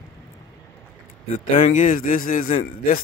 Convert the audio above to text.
The thing is, this isn't, that's